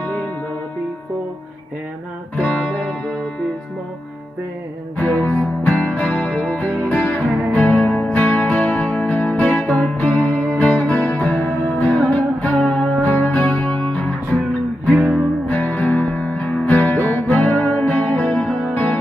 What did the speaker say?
In love before, and I found that love is more than just holding hands. If I give my heart to you, don't run and hide.